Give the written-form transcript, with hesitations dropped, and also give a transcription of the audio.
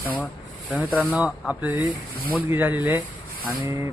त्यामुळं तर मित्रांनो, आपली मुलगी झालेली आहे आणि.